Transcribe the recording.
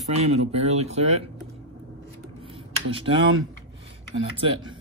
Frame, it'll barely clear it. Push down, and that's it.